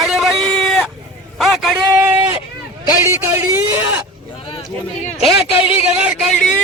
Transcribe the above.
अरे बाई, हा कडे करडी करडी, हा करडी घेणार करडी.